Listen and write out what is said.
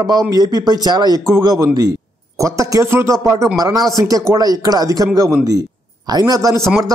ప్రభావం ఏపీపై చాలా ఎక్కువగా ఉంది. కొత్త కేసులతో పాటు మరణాల సంఖ్య కూడా ఇక్కడ అధికంగా ఉంది. అయినా దాన్ని సమర్థ